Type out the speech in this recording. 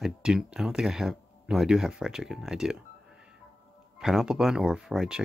I don't think I have, no, I do have fried chicken. I do. Pineapple bun or fried chicken?